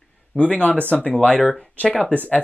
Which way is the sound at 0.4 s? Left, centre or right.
Left.